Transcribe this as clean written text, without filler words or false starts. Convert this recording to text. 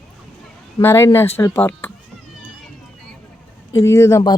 Marine national park இதுதான்.